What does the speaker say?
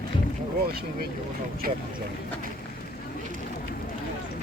Волші видів, воно в червні.